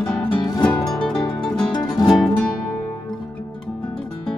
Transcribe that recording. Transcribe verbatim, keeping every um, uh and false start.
(no speech)